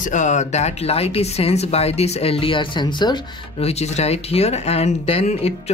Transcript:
That light is sensed by this LDR sensor, which is right here, and then it